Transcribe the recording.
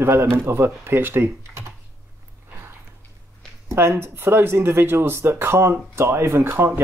Development of a PhD. And for those individuals that can't dive and can't get